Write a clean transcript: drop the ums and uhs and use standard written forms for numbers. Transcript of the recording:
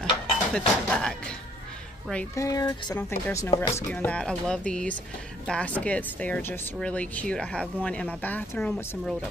Put that back right there because I don't think there's no rescue in that. I love these baskets. They are just really cute. I have one in my bathroom with some rolled up